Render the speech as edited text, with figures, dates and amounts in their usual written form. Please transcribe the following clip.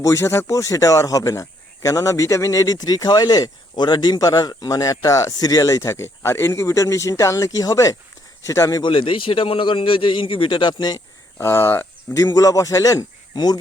বসে থাকবো সেটাও আর হবে না। কেননা ভিটামিন AD3 খাওয়াইলে ওরা ডিম পাড়ার মানে একটা সিরিয়ালেই থাকে। আর ইনকিউবেটর মেশিনটা আনলে কি হবে সেটা আমি বলে দিই। সেটা মনে করেন যে ইনকিউবেটরে আপনি ডিমগুলো বসাইলেন, মুরগি।